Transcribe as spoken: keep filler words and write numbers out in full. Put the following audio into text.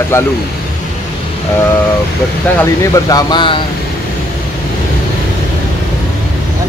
Selalu. Uh, kita kali ini bersama.